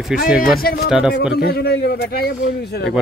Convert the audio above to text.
फिर से एक बार स्टार्ट ऑफ करके एक बार।